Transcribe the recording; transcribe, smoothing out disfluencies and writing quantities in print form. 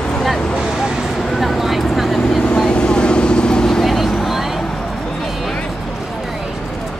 That line's kind of in the way. Sorry. You ready? 1, 2, 3.